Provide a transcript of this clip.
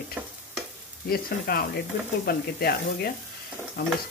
बेसन का आमलेट बिल्कुल बनके तैयार हो गया। हम इस।